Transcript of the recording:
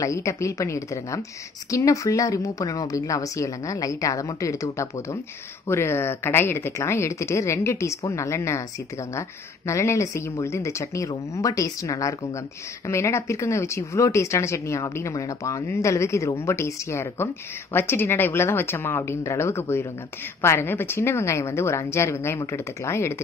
லைட்டாக பீல் பண்ணி எடுத்துருங்க. ஸ்கின்னை ஃபுல்லாக ரிமூவ் பண்ணணும் அப்படின்லாம் அவசியம் இல்லைங்க. லைட்டாக அதை மட்டும் எடுத்து விட்டால் போதும். ஒரு கடாய் எடுத்துக்கலாம். எடுத்துகிட்டு 2 டீஸ்பூன் நல்லெண்ணெய் சேர்த்துக்கோங்க. நல்லெண்ணெயில் செய்யும் பொழுது இந்த சட்னி ரொம்ப டேஸ்ட் நல்லா இருக்குங்க. நம்ம என்னடா பீர்க்கங்காய் வச்சு இவ்வளோ டேஸ்ட்டான சட்னியா அப்படின்னு நம்ம நினைப்போம். அந்த அளவுக்கு இது ரொம்ப டேஸ்டியாக இருக்கும். வச்சுட்டு என்னடா இவ்வளோ தான் வச்சோமா அப்படின்ற அளவுக்கு போயிருங்க. பாருங்கள், இப்போ சின்ன வெங்காயம் வந்து ஒரு 5-6 வெங்காயம் மட்டும் எடுத்துக்கலாம். எடுத்து